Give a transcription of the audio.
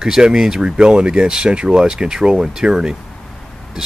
Because that means rebelling against centralized control and tyranny.